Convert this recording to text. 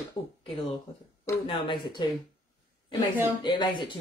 Oh, get a little closer. Oh, no, it makes it too. It makes it too.